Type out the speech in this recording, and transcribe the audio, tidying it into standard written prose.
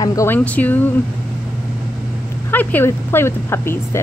I'm going to probably play with the puppies.